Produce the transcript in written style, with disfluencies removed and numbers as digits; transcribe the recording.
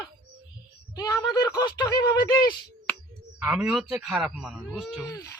তুই আমাদের কষ্ট কিভাবে দিস? আমি হচ্ছে খারাপ মানুষ, বুঝছো?